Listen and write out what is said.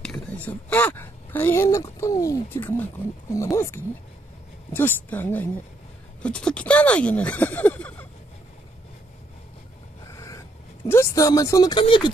大丈夫。あ、大変なことに、っていうかまあこんなもんですけどね。女子って案外ね、ちょっと汚いよね。女子ってあんまりそんな髪の毛。